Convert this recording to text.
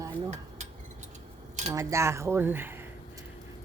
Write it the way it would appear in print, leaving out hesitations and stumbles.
Ano, mga dahon.